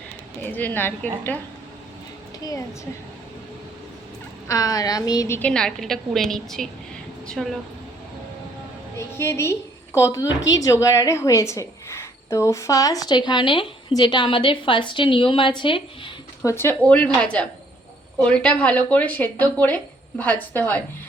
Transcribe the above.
এই যে নারকেলটা ঠিক আছে, আর আমি এদিকে নারকেলটা কুড়ে নিচ্ছি। চলো দেখিয়ে দিই কতদূর কি জোগাড় আরে হয়েছে। তো ফার্স্ট এখানে যেটা আমাদের ফার্স্টে নিয়ম আছে হচ্ছে ওল ভাজা। ওলটা ভালো করে সেদ্ধ করে ভাজতে হয়।